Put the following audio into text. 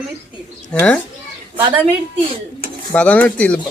হ্যাঁ, বাদামের তিল। বাদামের তিল।